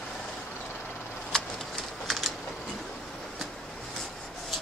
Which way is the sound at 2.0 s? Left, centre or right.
Centre.